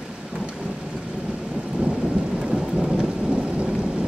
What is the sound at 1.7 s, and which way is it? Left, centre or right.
Thunder, right.